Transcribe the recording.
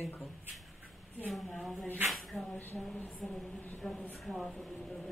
Jo, naozaj, že skala, že sa robí, že táto skala to bude dobre.